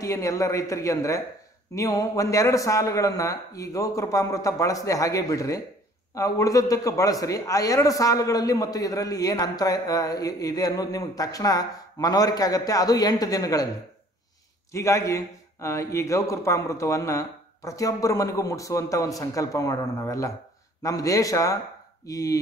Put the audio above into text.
ಏನು ಎಲ್ಲ ರೈತರಿಗೆ ಅಂದರೆ, ನೀವು ಒಂದೆರಡು ಸಾಲುಗಳನ್ನು ಈ ಗೋಕೃಪಾಮೃತ ಬಳಸದೆ ಹಾಗೆ ಬಿಡ್ರಿ, ಉಳಿದದ್ದಕ್ಕೆ ಬಳಸ್ರಿ. ಆ ಎರಡು ಸಾಲುಗಳಲ್ಲಿ ಮತ್ತು ಇದರಲ್ಲಿ ಏನು ಅಂತರ ಇದೆ ಅನ್ನೋದು ನಿಮ್ಗೆ ತಕ್ಷಣ ಮನವರಿಕೆ ಆಗುತ್ತೆ, ಅದು 8 ದಿನಗಳಲ್ಲಿ. ಹೀಗಾಗಿ ಈ ಗೋಕೃಪಾಮೃತವನ್ನು ಪ್ರತಿಯೊಬ್ಬರ ಮನೆಗೂ ಮುಟ್ಟಿಸುವಂಥ ಒಂದು ಸಂಕಲ್ಪ ಮಾಡೋಣ ನಾವೆಲ್ಲ. ನಮ್ಮ ದೇಶ ಈ